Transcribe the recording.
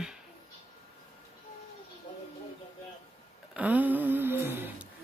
Oh.